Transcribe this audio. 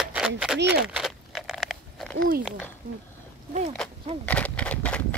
El frío. Uy, vos. Vaya, sale.